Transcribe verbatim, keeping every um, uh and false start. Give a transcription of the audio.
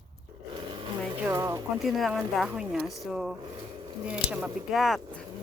Medyo konti na lang ang dahon niya. So, hindi na siya mabigat.